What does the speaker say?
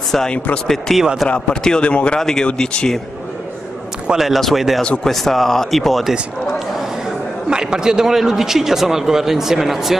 In prospettiva tra Partito Democratico e UDC. Qual è la sua idea su questa ipotesi? Ma il Partito Democratico e l'UDC già sono al governo insieme nazionale.